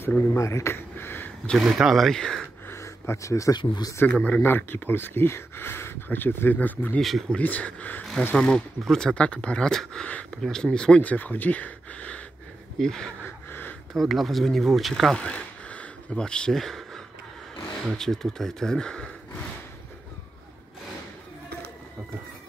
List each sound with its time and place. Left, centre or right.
0.3 s speech: left
1.6 s speech: centre
2.7 s a sound: left
3.5 s speech: left
4.1 s speech: left
7.0 s speech: centre
7.2 s speech: left
8.4 s speech: centre
11.0 s speech: left
12.7 s speech: centre
13.2 s a sound: left
13.9 s speech: centre
15.1 s a sound: centre
17.8 s speech: centre